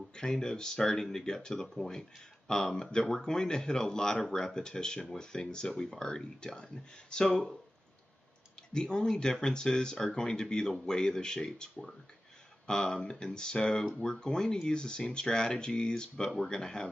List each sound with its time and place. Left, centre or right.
0.1 s speech: centre
7.2 s speech: centre
8.7 s speech: centre